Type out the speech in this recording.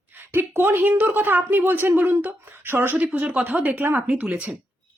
ঠিক কোন হিন্দুর কথা আপনি বলছেন বলুন তো? সরস্বতী পুজোর কথাও দেখলাম আপনি তুলেছেন।